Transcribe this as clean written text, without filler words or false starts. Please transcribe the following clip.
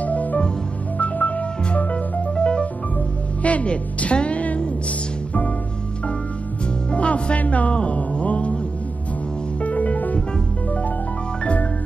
And it turns off and on.